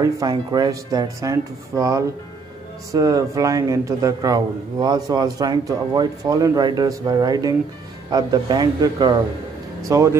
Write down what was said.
Horrifying crash that sent Walz flying into the crowd. Walz was trying to avoid fallen riders by riding up the banked curve. So